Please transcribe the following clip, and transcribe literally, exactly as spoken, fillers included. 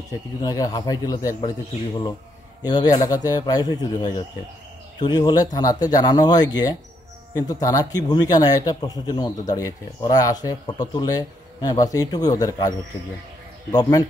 কিছুদিন আগে হাফাইটিলাতে এক বাড়িতে চুরি হলো। এভাবে এলাকাতে প্রায়শই চুরি হয়ে যাচ্ছে। চুরি হলে থানাতে জানানো হয় গিয়ে, কিন্তু থানা কী ভূমিকা নেয় এটা প্রশ্নচিহ্নের মধ্যে দাঁড়িয়েছে। ওরা আসে, ফটো তুলে, হ্যাঁ, বাস এইটুকুই ওদের কাজ হচ্ছে গিয়ে। গভর্নমেন্ট।